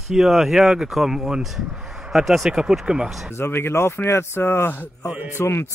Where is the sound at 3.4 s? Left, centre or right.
Left.